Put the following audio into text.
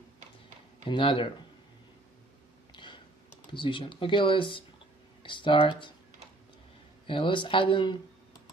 another position. Okay, let's start. And let's add in.